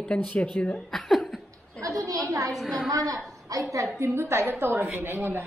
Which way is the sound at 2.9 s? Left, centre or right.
Right.